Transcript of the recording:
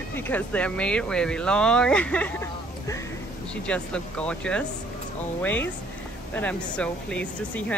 Because they're made very long. She just looked gorgeous, as always. But I'm so pleased to see her.